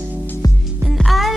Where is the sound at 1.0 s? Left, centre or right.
Centre.